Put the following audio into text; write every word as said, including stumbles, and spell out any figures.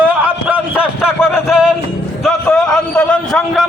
আপ্রাণ চেষ্টা করেছেন, যত আন্দোলন সংগ্রাম।